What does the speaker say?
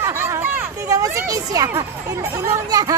Tingnan mo si Kisha. Ilong niya.